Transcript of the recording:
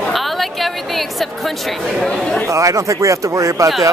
I like everything except country. I don't think we have to worry about that.